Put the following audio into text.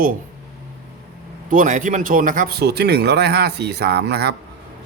ตัวไหนที่มันชนนะครับ สูตรที่ 1 เราได้ 5 4 3 นะครับ